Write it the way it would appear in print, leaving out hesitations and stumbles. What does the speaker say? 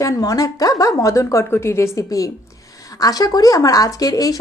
মনাক্কা বা মদন কটকটির রেসিপি। আশা করি আমার আজকের এই